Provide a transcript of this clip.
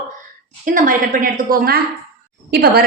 இந்த மாதிரி கட் பண்ணி எடுத்துக்கோங்க. இப்போ பாருங்க.